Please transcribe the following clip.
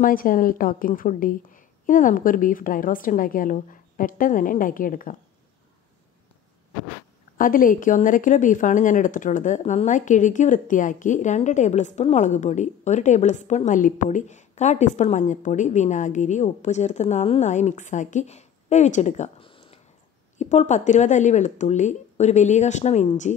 My channel talking foodie. ഇന്ന് നമുക്കൊരു beef dry roast ഉണ്ടാക്കിയാലോ? പെട്ടെന്ന് തന്നെ ഉണ്ടാക്കിയെടുക്കാം. അതിലേക്ക് 1.5 കിലോ ബീഫാണ് ഞാൻ എടുത്തിട്ടുള്ളത്. നന്നായി കഴുകി വൃത്തിയാക്കി 2 ടേബിൾ സ്പൂൺ മുളക് പൊടി, 1 ടേബിൾ സ്പൂൺ മല്ലിപ്പൊടി, 1/4 ടീസ്പൂൺ മഞ്ഞൾപ്പൊടി, വിനാഗിരി, ഉപ്പ് ചേർത്ത് നന്നായി മിക്സാക്കി വേവിച്ചെടുക്കുക. ഇപ്പോൾ 10-20 അല്ലി വെളുത്തുള്ളി, ഒരു വലിയ കഷ്ണം ഇഞ്ചി,